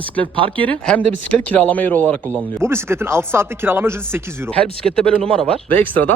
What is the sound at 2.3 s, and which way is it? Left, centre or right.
Speech, right.